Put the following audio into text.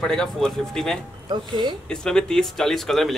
पड़ेगा 450 में। ओके। इसमें भी 30-40 कलर मिलेंगे।